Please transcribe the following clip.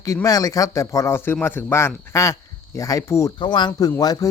กินมากเลยครับ แต่พอเราซื้อมาถึงบ้านฮะอย่าให้พูดเขาวางผึ่งไว้เพื่อ